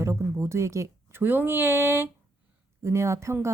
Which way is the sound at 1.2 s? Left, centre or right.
Right.